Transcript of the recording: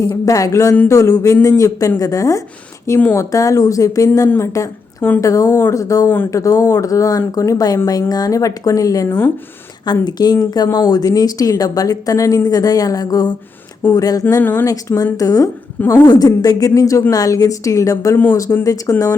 బ్యాగ్లో అంతా ఒలిగిపోయిందని చెప్పాను కదా, ఈ మూత లూజ్ అయిపోయిందనమాట. ఉంటుందో ఊడుతుందో ఉంటుందో ఊడుతుందో అనుకుని భయం భయంగానే పట్టుకొని వెళ్ళాను. అందుకే ఇంకా మా వదిని స్టీల్ డబ్బాలు ఇస్తాననింది కదా, ఎలాగో ఊరు వెళ్తున్నాను నెక్స్ట్ మంత్, మా వదిన దగ్గర నుంచి ఒక 4-5 స్టీల్ డబ్బాలు మోసుకుని తెచ్చుకుందాం.